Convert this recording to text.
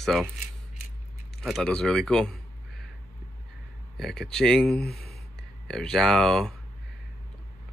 So I thought it was really cool. Yeah, Keqing, you have Xiao.